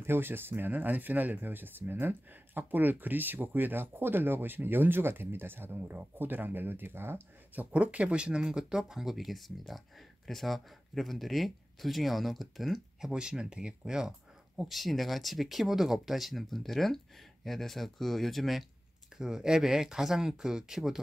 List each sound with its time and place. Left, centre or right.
0.0 s speech: right
7.7 s speech: centre
13.1 s speech: centre